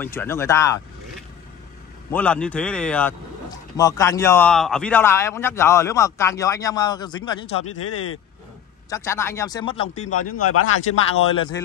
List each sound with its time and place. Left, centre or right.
0.0 s speech: centre
2.0 s speech: centre
7.8 s speech: left
8.9 s speech: centre
10.0 s speech: left